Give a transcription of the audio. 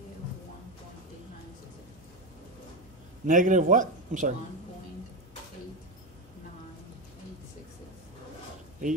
1.89866. Negative what? I'm sorry. 1.89866.